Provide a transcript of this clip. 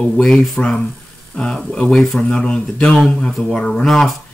Away from not only the dome, have the water run off.